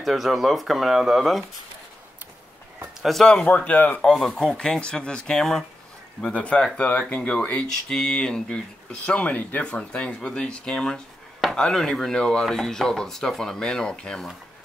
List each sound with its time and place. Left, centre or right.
0.0 s speech: centre
3.0 s speech: centre
3.3 s speech: centre
4.0 s speech: centre
6.3 s speech: centre